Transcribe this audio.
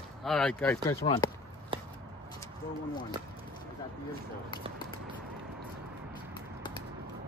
All right, guys, nice run. 411. I got the info.